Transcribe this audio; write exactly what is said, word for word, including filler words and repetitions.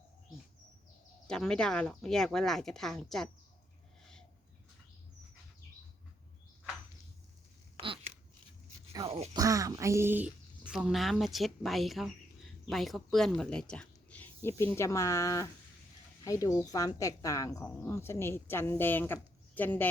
จำไม่ได้หรอกแยกไว้หลายกระถางจัด เอาผ้าไอ้ฟองน้ำมาเช็ดใบเขา ใบเขาเปื้อนหมดเลยจ้ะ ยี่พินจะมา ให้ดูความแตกต่างของเสน่ห์จันแดงกับจันแดง